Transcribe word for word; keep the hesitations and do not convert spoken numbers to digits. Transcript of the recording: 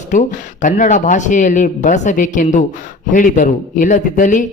ಕನ್ನಡ ಭಾಷೆಯಲ್ಲಿ ಬಳಸಬೇಕೆಂದು ಹೇಳಿದರು. ಇಲ್ಲದಿದ್ದಲ್ಲಿ.